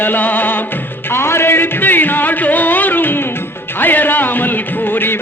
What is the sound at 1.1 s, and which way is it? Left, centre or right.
Music, left.